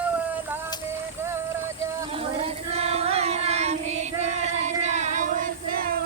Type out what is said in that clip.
मेघराजा. वसवला मेघराजा.